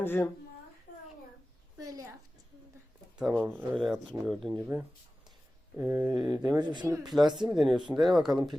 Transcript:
Böyle yaptım da. Tamam, öyle yaptım gördüğün gibi. Demircim, şimdi plastiği mi deniyorsun? Dene bakalım.